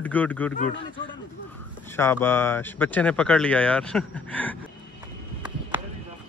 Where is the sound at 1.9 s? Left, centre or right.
Centre.